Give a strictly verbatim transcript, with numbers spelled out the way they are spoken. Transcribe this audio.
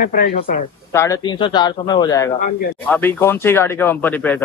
Price होता है। साढ़े तीन सौ चार सौ में हो जाएगा। हाँ जी। अभी कौन सी गाड़ी का बम्पर रिपेयर?